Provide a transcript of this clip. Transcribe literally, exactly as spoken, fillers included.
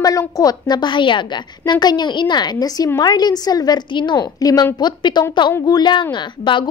Malungkot na pahayag ng kanyang ina na si Marlene Salvertino, limampu't pitong taong gulang, bago